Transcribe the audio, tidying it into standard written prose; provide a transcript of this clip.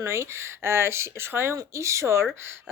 স্বয়ং ঈশ্বর।